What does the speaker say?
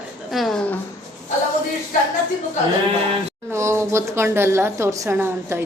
ಹಾಂ. ಅಲ್ಲ, ಒಂದಿಷ್ಟು ಅನ್ನ ತಿನ್ನೋಕ್ಕಾಗಲ್ವಾ? ನಾನು ಒತ್ಕೊಂಡೆಲ್ಲ ತೋರ್ಸೋಣ ಅಂತ.